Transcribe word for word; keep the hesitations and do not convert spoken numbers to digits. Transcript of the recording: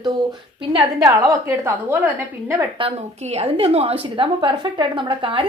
പിന്നെ അതിന്റെ അളവൊക്കെ എടുത്ത് അതുപോലെ തന്നെ പിന്നെ വെട്ടാൻ നോക്കി, അതിന്റെ ഒന്നും ആവശ്യമില്ല. ഇതാകുമ്പോൾ പെർഫെക്റ്റ് ആയിട്ട് നമ്മുടെ കാര്യം.